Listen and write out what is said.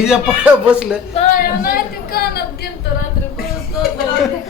हिच्या पाया बसलं. पाया नाही, ते कानात गेलतो रात्री परत.